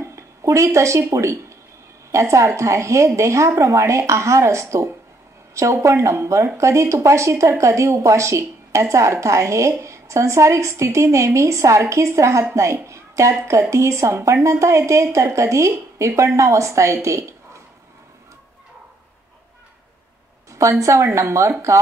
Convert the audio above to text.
कुडी तशी पुडी याचा अर्थ आहे देहाप्रमाणे आहार असतो. 54 नंबर, कधी तुपाशी तर कधी उपाशी याचा अर्थ आहे संसारिक स्थिती नेहमी सारखीच राहत नाही, त्यात कधी संपन्नता येते तर कधी विपन्नावस्था येते. 55 नंबर.